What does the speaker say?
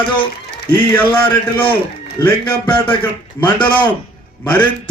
ఈ ఎల్లారెడ్డిలో లింగంపేట మండలం మరింత.